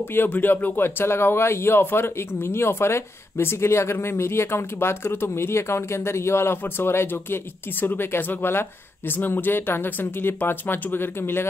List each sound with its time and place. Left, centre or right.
0.0 s speech: left
0.8 s speech: left